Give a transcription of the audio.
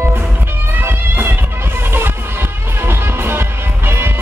(no speech)